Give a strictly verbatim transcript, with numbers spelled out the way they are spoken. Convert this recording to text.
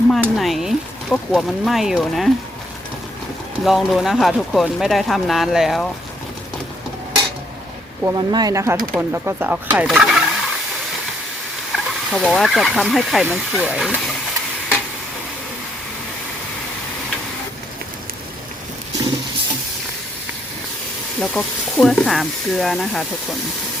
มาณไหนก็กลัวมันไหม้อยู่นะ ลองดูนะคะทุกคนไม่ได้ทำนานแล้ว กลัวมันไหม้นะคะ ทุกคนแล้วก็จะเอาไข่ลงมา เขาบอกว่าจะทำให้ไข่มันสวย แล้วก็คั่วสามเกลือนะคะ ทุกคน